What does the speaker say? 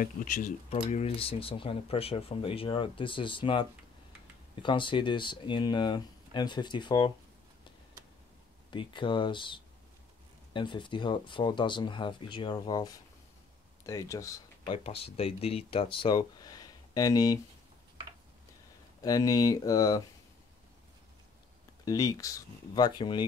Which is probably releasing some kind of pressure from the EGR. This is not, you can't see this in M54 because M54 doesn't have EGR valve. They just bypass it, they delete that. So any leaks, vacuum leak.